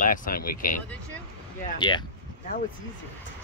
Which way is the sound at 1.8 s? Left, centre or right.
Centre.